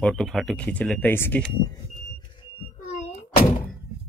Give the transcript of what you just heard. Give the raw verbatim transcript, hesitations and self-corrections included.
Photo फाटो खींच लेते हैं इसकी।